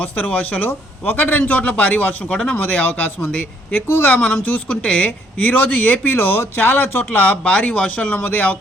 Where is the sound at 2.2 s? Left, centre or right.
Centre.